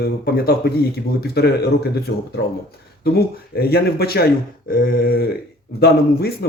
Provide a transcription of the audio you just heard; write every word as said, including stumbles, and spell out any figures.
пам'ятав події, які були півтори роки до цього травму. Тому е, я не вбачаю е, в даному висновку.